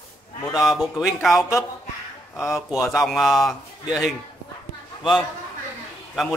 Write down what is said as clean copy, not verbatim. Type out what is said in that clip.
Một bộ cấu hình cao cấp của dòng địa hình. Vâng, là một.